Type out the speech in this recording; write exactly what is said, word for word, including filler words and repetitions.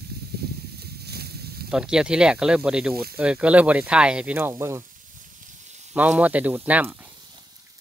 ตอนเกี่ยวที่แรกก็เลยบ่ได้ดูดเออก็เลยบ่ได้ถ่ายให้พี่น้องเบิ่ง เมามัวแต่ดูดน้ำ